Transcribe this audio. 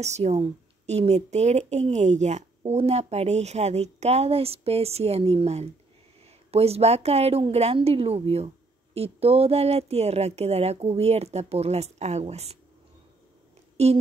Y meter en ella una pareja de cada especie animal, pues va a caer un gran diluvio y toda la tierra quedará cubierta por las aguas. Y